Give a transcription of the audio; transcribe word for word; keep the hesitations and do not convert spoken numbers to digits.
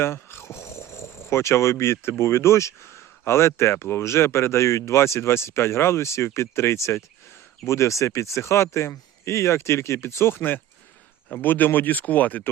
Хоча в обід був і дощ, але тепло. Вже передають двадцять-двадцять п'ять градусів, під тридцять. Буде все підсихати. І як тільки підсохне, будемо дискувати.